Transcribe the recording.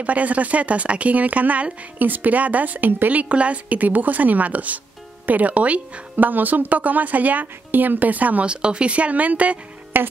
Varias recetas aquí en el canal inspiradas en películas y dibujos animados. Pero hoy vamos un poco más allá y empezamos oficialmente.